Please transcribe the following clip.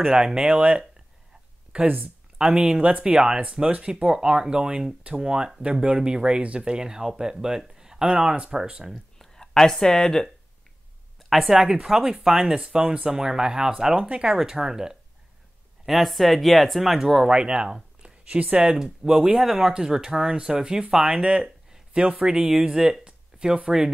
Did I mail it? Because, I mean, let's be honest, most people aren't going to want their bill to be raised if they can help it, but I'm an honest person. I said I could probably find this phone somewhere in my house. I don't think I returned it. And I said, yeah, it's in my drawer right now. She said, well, we have it marked as returned, so if you find it, feel free to use it. Feel free to